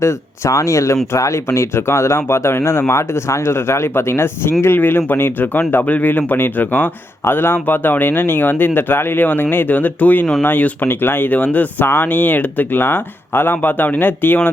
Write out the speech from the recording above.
சாணி அள்ளும் ட்ராலி பண்ணிகிட்ருக்கோம். அதெல்லாம் பார்த்தோம் அப்படின்னா அந்த மாட்டுக்கு சாணி அள்ளுற ட்ராலி பார்த்தீங்கன்னா சிங்கிள் வீலும் பண்ணிகிட்ருக்கோம், டபுள் வீலும் பண்ணிகிட்ருக்கோம். அதெல்லாம் பார்த்தோம் அப்படின்னா நீங்கள் வந்து இந்த ட்ராலிலே வந்தீங்கன்னா இது வந்து 2 in 1 use பண்ணிக்கலாம். இது வந்து சாணியும் எடுத்துக்கலாம். அதெல்லாம் பார்த்தோம் அப்படின்னா தீவனம்.